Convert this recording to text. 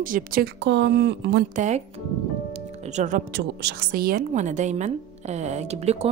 جبت لكم منتج جربته شخصيا، وأنا دايما أجيب لكم.